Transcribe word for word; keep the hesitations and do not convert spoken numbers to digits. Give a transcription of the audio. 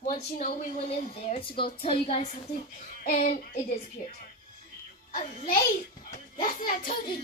Once you know, we went in there to go tell you guys something, and it disappeared. A late. That's what I told you.